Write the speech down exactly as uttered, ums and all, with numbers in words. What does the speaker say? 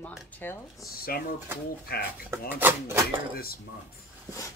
Mocktails. Summer Pool Pack launching later this month.